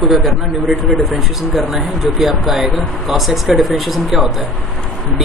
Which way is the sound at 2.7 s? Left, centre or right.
Centre.